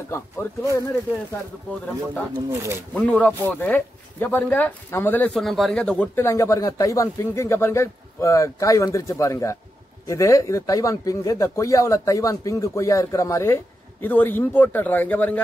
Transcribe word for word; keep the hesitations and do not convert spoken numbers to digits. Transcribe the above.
ஒரு கிலோ என்ன rate sir இது போகுது? ரம்புட்டான் முந்நூறு ரூபா போகுது. இங்க பாருங்க, நான் முதல்ல சொன்னேன் பாருங்க, இந்த ஒட்டுல இங்க பாருங்க தைவான் பிங்கு, இங்க பாருங்க காய் வந்துருச்சு பாருங்க. இது இது தைவான் பிங்கு. இந்த கொய்யாவுல தைவான் பிங்கு கொய்யா இருக்கிற மாதிரி இது ஒரு இம்போர்ட்டட். இங்க பாருங்க.